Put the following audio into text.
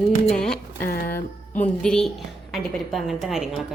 പിന്നെ മുന്തിരി, അണ്ടിപ്പരിപ്പ് അങ്ങനത്തെ കാര്യങ്ങളൊക്കെ.